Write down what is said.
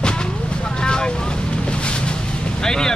哎，你。